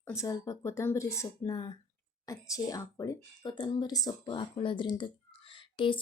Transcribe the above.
ಒಂದು ಸ್ವಲ್ಪ ಕೊತ್ತಂಬರಿ ಸೊಪ್ಪನ್ನ ಹಚ್ಚಿ ಹಾಕ್ಕೊಳ್ಳಿ. ಕೊತ್ತಂಬರಿ ಸೊಪ್ಪು ಹಾಕ್ಕೊಳ್ಳೋದ್ರಿಂದ ಟೇಸ್ಟ್.